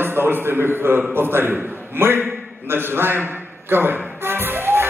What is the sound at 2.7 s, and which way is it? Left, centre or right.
Music, right.